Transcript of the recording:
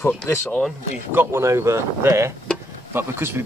Put this on. We've got one over there, but because we